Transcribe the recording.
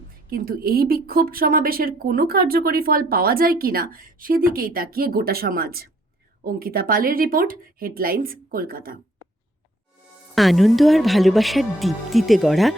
কিন্তু এই বিক্ষোভ সমাবেশের কোনো কার্যকরী ফল পাওয়া যায় কিনা সেদিকেই তাকিয়ে গোটা সমাজ। অঙ্কিতা পালের রিপোর্ট, হেডলাইন্স, কলকাতা। আনন্দ আর ভালোবাসার দীপ্তিতে গড়া।